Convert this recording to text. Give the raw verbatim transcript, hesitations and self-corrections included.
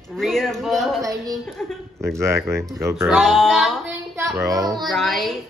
Read a book. Exactly. Go crazy. Draw. Draw. Write.